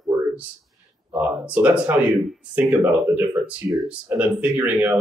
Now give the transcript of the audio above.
Words. So that's how you think about the different tiers. And then figuring out